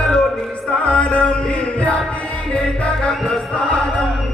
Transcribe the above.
నీ స్థానం. విద్యార్థి నేతగా ప్రస్థానం.